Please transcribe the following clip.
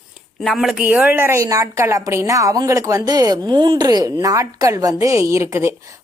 நம்மளுக்கு 7.5 நாட்கள் அப்படின்னா அவங்களுக்கு வந்து 3 நாட்கள் வந்து இருக்குது.